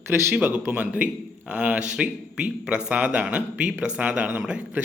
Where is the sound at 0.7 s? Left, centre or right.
Right.